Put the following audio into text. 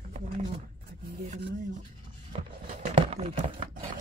Wow, if I can get them out. They